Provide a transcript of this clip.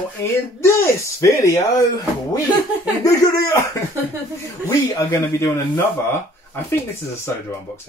In this video, we are going to be doing another, I think this is a soda unboxing.